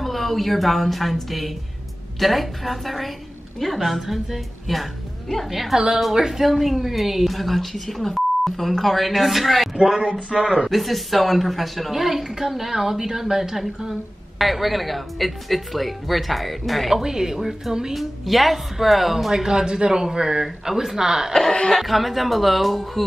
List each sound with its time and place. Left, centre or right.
0.0 s a woman's voice: centre
2.1 s a woman's voice: centre
10.3 s speech: right
10.7 s speech: centre
11.9 s a woman's voice: centre
14.4 s speech: centre
16.9 s a woman's voice: centre
19.4 s speech: right
20.4 s a woman's voice: centre
21.3 s speech: centre
21.8 s speech: centre